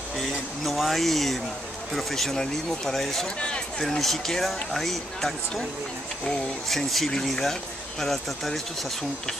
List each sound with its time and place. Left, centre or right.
0.2 s speech: centre
3.3 s speech: centre
4.0 s speech: centre